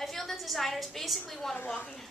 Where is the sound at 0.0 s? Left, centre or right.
Centre.